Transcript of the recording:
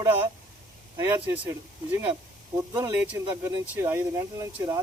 కూడా తయారు చేశాడు. నిజంగా పొద్దున లేచిన దగ్గర నుంచి 5 గంటల నుంచి రాత్రి.